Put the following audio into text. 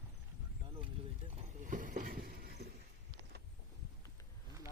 అడ్డాలో నీళ్ళు పోయింటే.